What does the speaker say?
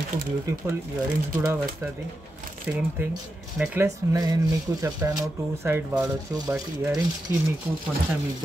మీకు beautiful ear rings కూడా వస్తుంది. Same thing necklace నేను మీకు చెప్పాను, టూ సైడ్ వాడచ్చు, బట్ ఇయర్ రింగ్స్కి మీకు కొంచెం.